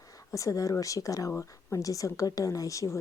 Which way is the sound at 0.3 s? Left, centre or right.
Left.